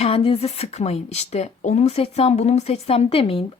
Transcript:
Kendinizi sıkmayın. İşte onu mu seçsem bunu mu seçsem demeyin.